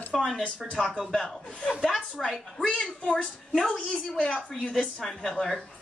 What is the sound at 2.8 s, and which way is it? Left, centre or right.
Speech, left.